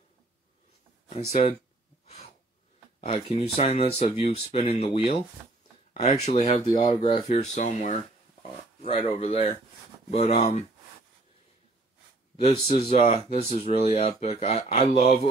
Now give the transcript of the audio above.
I said, can you sign this of you spinning the wheel? I actually have the autograph here somewhere, right over there. But this is really epic. I love.